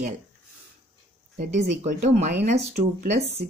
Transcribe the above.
That is equal to minus 2 plus.